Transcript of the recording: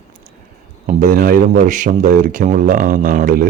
50,000 വർഷം ദൈർഘ്യമുള്ള ആ നാളിൽ.